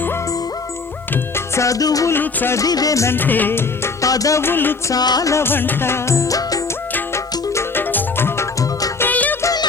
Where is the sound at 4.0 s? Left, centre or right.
Left.